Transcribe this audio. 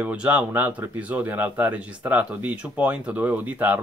Avevo già un altro episodio in realtà registrato di Two Point, dovevo editarlo.